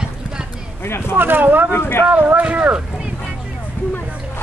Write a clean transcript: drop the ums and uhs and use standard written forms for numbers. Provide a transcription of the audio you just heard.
Come on now, 11, battle right here.